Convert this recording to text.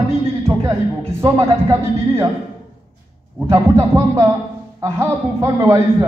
Nini ilitokea hivyo? Ukisoma katika Biblia utakuta kwamba Ahabu mfalme wa Israeli.